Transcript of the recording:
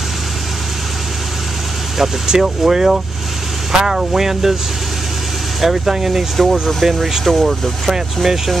Got the tilt wheel, power windows, everything in these doors have been restored. The transmission,